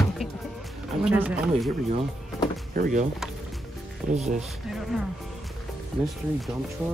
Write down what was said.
What is it? Oh wait, here we go. Here we go. What is this? I don't know. Mystery dump truck.